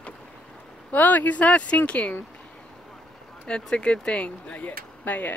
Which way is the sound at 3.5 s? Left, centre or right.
Left.